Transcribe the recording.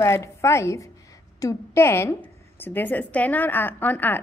Add 5 to 10. So this is 10 on